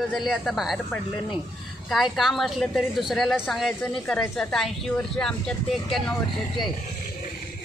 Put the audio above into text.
झाले आता बाहेर पडलं नाही. काय काम असलं तरी दुसऱ्याला सांगायचं नाही करायचं. आता 80 वर्ष आमच्यात ते 91 वर्षाचे आहे.